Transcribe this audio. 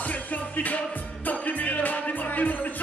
Španski god, taki mi radi.